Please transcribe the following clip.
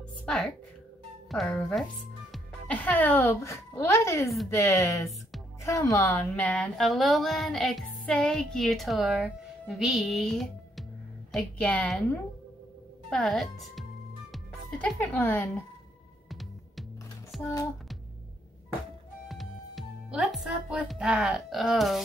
Spark for a reverse. Help! What is this? Come on, man. Alolan Exeggutor V again, but it's a different one. So, what's up with that? Oh,